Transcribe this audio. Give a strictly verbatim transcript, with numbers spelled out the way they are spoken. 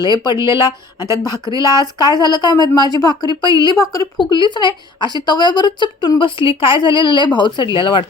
लय पडलेला. आणि त्यात भाकरीला आज काय झालं काय माहीत, माझी भाकरी पहिली भाकरी फुगलीच नाही, अशी तव्यावरच चपटून बसली. काय झालेलं, लय भाव चढलेला वाटतं.